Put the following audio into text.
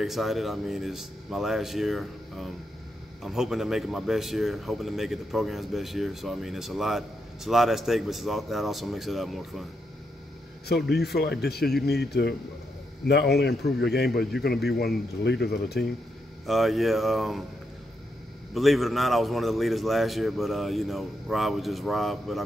Excited. I mean, it's my last year. I'm hoping to make it my best year, hoping to make it the program's best year. So, I mean, it's a lot at stake, but that also makes it a lot more fun. So do you feel like this year you need to not only improve your game, but you're going to be one of the leaders of the team? Yeah. Believe it or not, I was one of the leaders last year, but, you know, Rob was just Rob. But, I